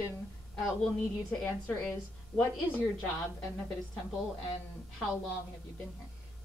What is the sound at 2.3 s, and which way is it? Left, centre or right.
Speech, centre.